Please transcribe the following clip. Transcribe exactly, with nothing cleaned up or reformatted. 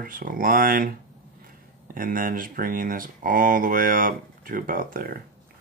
So a line, and then just bringing this all the way up to about there.